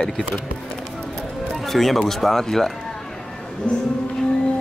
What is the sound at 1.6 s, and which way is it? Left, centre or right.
A man's voice, centre.